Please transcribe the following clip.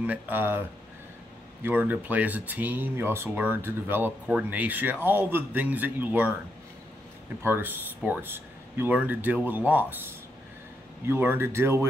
You learn to play as a team. You also learn to develop coordination, all the things that you learn in part of sports. You learn to deal with loss. You learn to deal